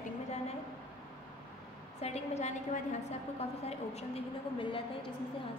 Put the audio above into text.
Setting में जाना है। सेटिंग में जाने के बाद यहाँ से आपको काफ़ी सारे ऑप्शन देखने को मिल जाते हैं, जिसमें से यहाँ।